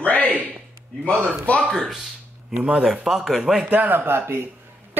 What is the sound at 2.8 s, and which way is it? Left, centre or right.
Speech, centre.